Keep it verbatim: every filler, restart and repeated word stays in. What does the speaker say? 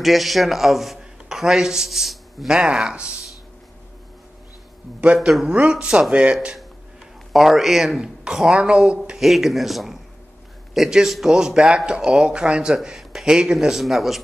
Tradition of Christ's Mass, but the roots of it are in carnal paganism. It just goes back to all kinds of paganism that was